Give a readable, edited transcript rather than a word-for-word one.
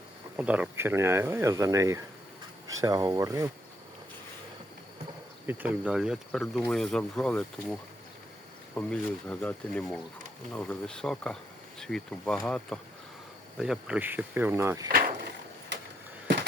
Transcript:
Подарок Черняєва, я за неї все говорив. І так далі. Я тепер думаю за бджоли, тому фамілію згадати не можу. Вона вже висока, цвіту багато, а я прищепив наші.